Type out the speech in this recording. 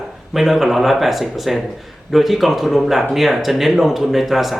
ไม่น้อยกว่า180%โดยที่กองทุนรวมหลักเนี่ยจะเน้นลงทุนในตราสาร